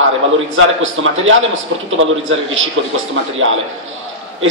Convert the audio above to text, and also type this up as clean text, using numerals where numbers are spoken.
Valorizzare questo materiale, ma soprattutto valorizzare il riciclo di questo materiale.